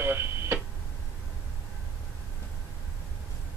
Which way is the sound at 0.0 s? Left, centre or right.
Right.